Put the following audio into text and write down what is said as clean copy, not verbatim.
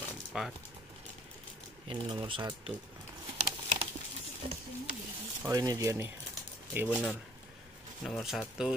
4. Ini nomor 1. Oh, ini dia nih. Iya benar. Nomor 1.